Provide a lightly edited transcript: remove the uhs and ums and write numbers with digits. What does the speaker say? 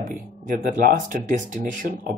যে the last destination of.